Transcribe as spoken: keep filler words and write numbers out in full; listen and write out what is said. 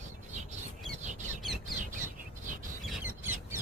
(no speech)